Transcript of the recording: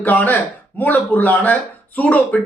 மூலப்பொருளான pseudo.